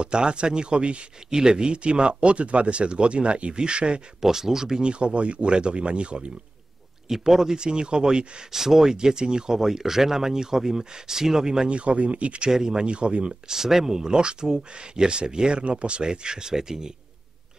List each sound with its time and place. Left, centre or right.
0.0 s speech: right
1.3 s speech: right
4.2 s speech: centre
4.8 s speech: right
7.1 s speech: centre
7.5 s speech: right
8.5 s speech: centre
11.6 s speech: right
12.4 s speech: centre
12.8 s speech: right
13.5 s speech: centre
15.6 s speech: right; by 16.9 s centre